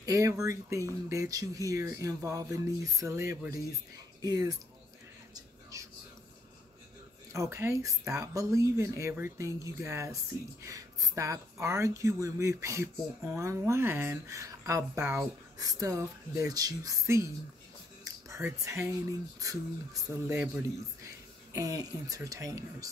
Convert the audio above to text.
Everything that you hear involving these celebrities is true. Okay, stop believing everything you guys see. Stop arguing with people online about stuff that you see pertaining to celebrities and entertainers.